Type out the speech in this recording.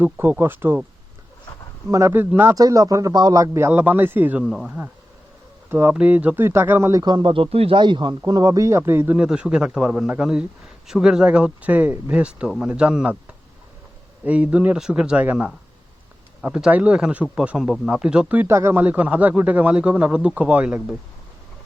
দুঃখ কষ্ট মানে আপনি না চাইলেও আপনার এটা পাওয়া লাগবে, আল্লাহ বানাইছি এই জন্য। হ্যাঁ, তো আপনি যতই টাকার মালিক হন বা যতই যাই হন, কোনোভাবেই আপনি এই দুনিয়াতে সুখে থাকতে পারবেন না। কারণ এই সুখের জায়গা হচ্ছে বেহেশত, মানে জান্নাত। এই দুনিয়াটা সুখের জায়গা না। আপনি চাইলেও এখানে সুখ পাওয়া সম্ভব না। আপনি যতই টাকার মালিক হন, হাজার কোটি টাকার মালিক হবেন, আপনার দুঃখ পাওয়াই লাগবে।